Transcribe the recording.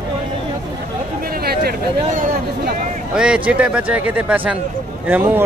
اوئے چٹے بچے کتنے پیسے ہن؟ اے منہ۔